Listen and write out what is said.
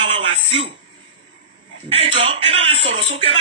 Wa Wàsíù, ẹ jọ, ẹ bá wa sọ̀rọ̀ sókè.